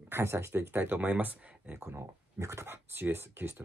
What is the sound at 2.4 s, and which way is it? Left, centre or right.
Speech, right.